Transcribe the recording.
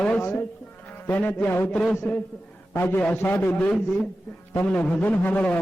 આવે છે, તેને ત્યાં ઉતરે છે. આજે અષાઢી બીજ, તમને ભજન સાંભળવા.